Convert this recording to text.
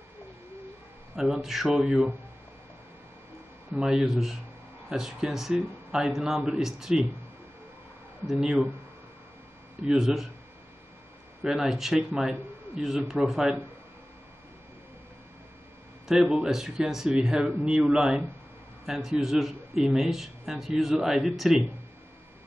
I want to show you my user. As you can see, ID number is 3, the new user. When I check my user profile table, as you can see, we have new line and user image and user ID 3.